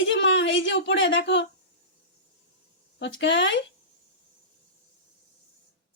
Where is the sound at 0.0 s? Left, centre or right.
Left.